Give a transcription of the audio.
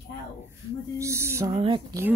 Sonic, you.